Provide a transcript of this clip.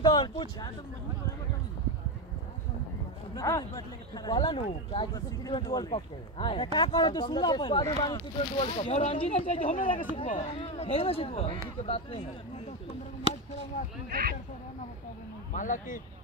पूछ। कहला नु कि आज T20 world cup के। हां, का कहला तू? सुनला पहले। स्क्वाड में बानी T20 world cup. यो रणजी ना चाहिए, हमने जाके सीखबो, नहीं ना सीखबो। रणजी के बात नहीं है। मान ला कि।